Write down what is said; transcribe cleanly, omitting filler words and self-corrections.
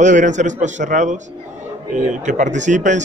Deberían ser espacios cerrados, que participen.